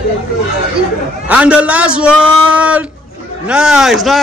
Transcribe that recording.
And the last one. Nice, nice.